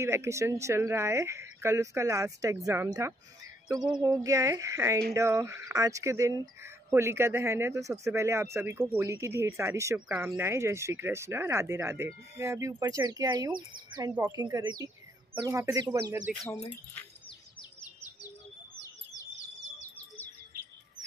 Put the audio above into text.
Vacation चल रहा है, कल उसका लास्ट एग्ज़ाम था तो वो हो गया है। एंड आज के दिन होलिका दहन है, तो सबसे पहले आप सभी को होली की ढेर सारी शुभकामनाएं। जय श्री कृष्णा, राधे राधे। मैं अभी ऊपर चढ़ के आई हूँ एंड वॉकिंग कर रही थी और वहाँ पे देखो बंदर दिखाऊँ मैं।